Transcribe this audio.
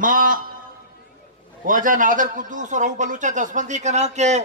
ما واجہ نادر قدوس و رؤف بلوچ ءَ دستبندی کناں کہ۔